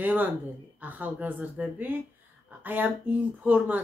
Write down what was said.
დღევანდელი ახალგაზრდები აი ამ ინფორმაციას.